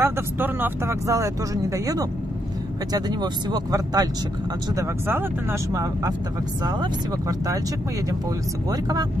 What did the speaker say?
Правда, в сторону автовокзала я тоже не доеду, хотя до него всего квартальчик. От ЖД вокзала до нашего автовокзала всего квартальчик. Мы едем по улице Горького.